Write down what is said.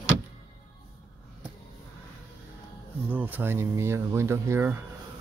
A little tiny mirror window here.